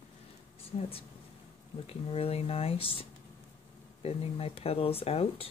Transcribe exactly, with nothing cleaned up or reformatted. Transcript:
So that's looking really nice. Bending my petals out.